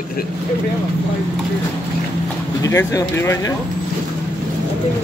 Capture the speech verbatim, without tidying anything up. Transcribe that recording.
Did you guys have a beer right here?